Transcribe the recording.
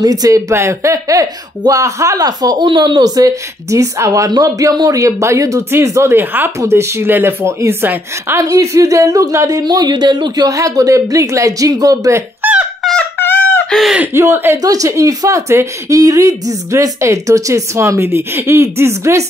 Take buy. Wahala for uno know say this our no biomori gbayudu things don dey happen, dey shilele for inside. And if you dey look, now the more you dey look, your hair go dey blink like jingle bell. Yul Edochie, in fact, he really disgrace Edochie's family. He disgrace.